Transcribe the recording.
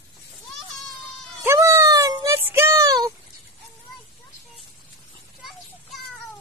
Come on, let's go.